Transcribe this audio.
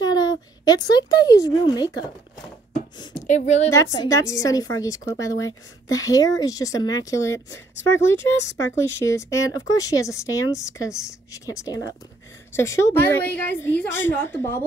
Shadow. It's like they use real makeup. It really looks like that's Sunny Froggy's quote, by the way. The hair is just immaculate. Sparkly dress, sparkly shoes, and of course she has a stance because she can't stand up. So she'll be By the way, you guys, these are not the baubles.